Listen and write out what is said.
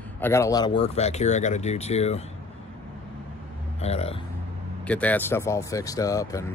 I got a lot of work back here I got to do too. I gotta get that stuff all fixed up and